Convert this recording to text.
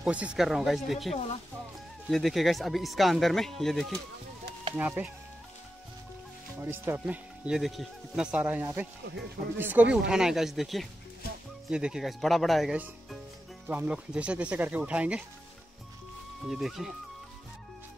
कोशिश कर रहा हूँ गाइस। देखिए ये देखिए गाइस, अभी इसका अंदर में ये देखिए यहाँ पे और इस तरफ में ये देखिए इतना सारा है यहाँ पे। अभी इसको भी उठाना है गाइस। देखिए ये देखिए गाइस, बड़ा बड़ा है गाइस। तो हम लोग जैसे तैसे करके उठाएंगे। ये देखिए।